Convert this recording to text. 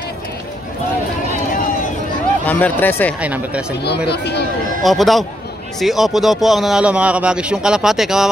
Number 13. Ay, number 13. Numero Oppo daw. Si Oppo daw po ang nanalo, mga kabagis. Yung kalapate, kawawa.